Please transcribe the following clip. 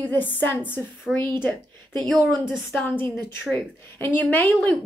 This sense of freedom that you're understanding the truth. And you may look